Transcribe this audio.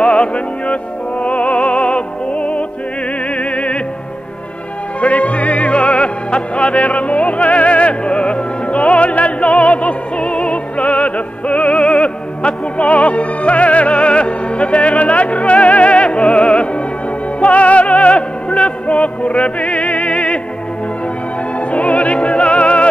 Épargne sa beauté. Je l'ai vue à travers mon rêve, dans la lande au souffle de feu, accourant seule vers la grève, pâle, le front courbé, sous l'éclat.